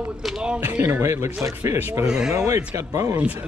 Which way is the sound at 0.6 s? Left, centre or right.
Right.